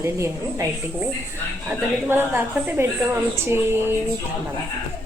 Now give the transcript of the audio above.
आलेली आहे लाईटिंग. आता मी तुम्हाला दाखवते बेडरूम आमची. बघा.